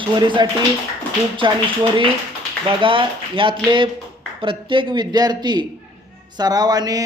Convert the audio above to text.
ईश्वरीसाठी खूप छान ईश्वरी. बघा, ह्यातले प्रत्येक विद्यार्थी सरावाने.